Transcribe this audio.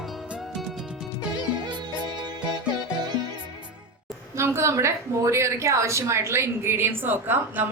നമുക്ക് നമ്മുടെ മോരുകറിക്ക് ആവശ്യമായിട്ടുള്ള ഇൻഗ്രീഡിയൻസ് നോക്കാം.